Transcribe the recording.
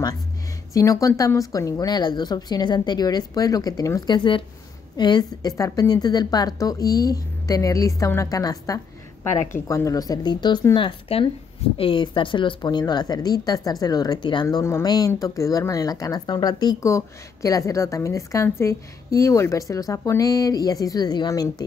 Más. Si no contamos con ninguna de las dos opciones anteriores, pues lo que tenemos que hacer es estar pendientes del parto y tener lista una canasta para que cuando los cerditos nazcan, estárselos poniendo a la cerdita, estárselos retirando un momento, que duerman en la canasta un ratico, que la cerda también descanse y volvérselos a poner y así sucesivamente.